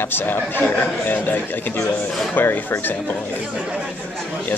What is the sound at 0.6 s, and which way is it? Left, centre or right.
Speech, left.